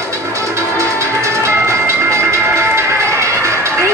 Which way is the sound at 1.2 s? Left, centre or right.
Right.